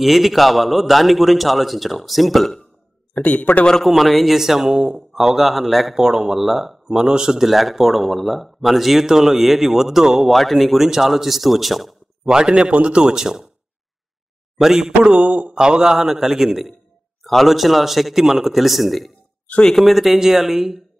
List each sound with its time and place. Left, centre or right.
0.0 s a man's voice: centre
3.2 s speech: left
3.8 s a man's voice: centre
12.3 s a man's voice: centre
14.6 s a man's voice: centre
14.9 s speech: right
15.5 s a man's voice: centre